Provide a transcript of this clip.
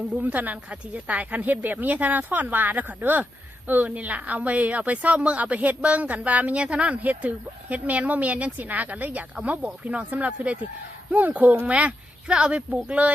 ดุมเท่านั้นค่ะที่จะตายคันเฮ็ดแบบนี้ธนาธรว่าเด้อค่ะเด้อเออนี่ล่ะเอาไปซ่อมเบิ่งเอาไปเฮ็ดเบิ่งกันว่าแม่ธนาธรเฮ็ดถือเฮ็ดแมนบ่แมนจังซี่นะก็เลยอยากเอามาบอกพี่น้องสำหรับผู้ใดที่งุ่มโคงแหมว่าเอาไปปลูกเลย